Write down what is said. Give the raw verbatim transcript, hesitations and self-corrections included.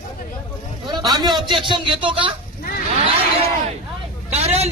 आम्ही ऑब्जेक्शन घेतो का? नाही घेत. कारण.